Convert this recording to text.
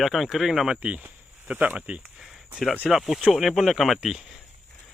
Dia akan kering dan mati. Tetap mati. Silap-silap pucuk ni pun dia akan mati.